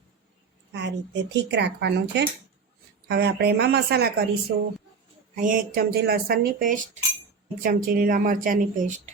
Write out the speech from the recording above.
આ રીતે થીક રાખવાનું છે. હવે આપણે એમાં મસાલા કરીશું. અહીંયા 1 ચમચી લસણની પેસ્ટ, 1 ચમચી લીલા મરચાંની પેસ્ટ.